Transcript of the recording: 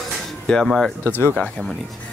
Ja, maar dat wil ik eigenlijk helemaal niet.